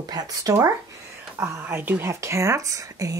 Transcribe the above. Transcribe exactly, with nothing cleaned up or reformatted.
Pet store. Uh, I do have cats, and